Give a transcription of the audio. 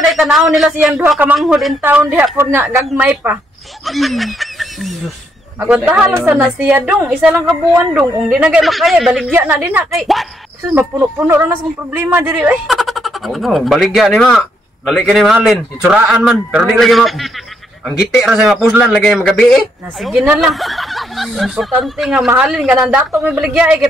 Day tanaw nila siyang duha ka manghod in town diha pod nga gagmay pa. Agwantahan lang sana siya dong, isa lang ka buwan dong. Kung di na gay makaya, baligya na din na kay. Sus, mapuno-puno ra na sa problema diri eh. Oh no, baligya ni ma. Dali kini mahalin. Itsuraan man, pero di lagi ma. Ang giti ra sa mapuslan lagi magabi eh. Na sige na lang. Importante nga mahalin nga nang dato may baligya eh kay.